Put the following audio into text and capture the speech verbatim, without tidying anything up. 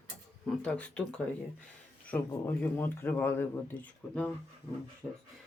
Отак стукає, щоб йому відкривали водичку. Да? Ну, щас.